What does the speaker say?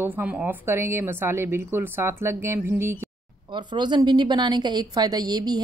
हम ऑफ करेंगे। मसाले बिल्कुल साथ लग गए हैं भिंडी के। और फ्रोज़न भिंडी बनाने का एक फ़ायदा ये भी है।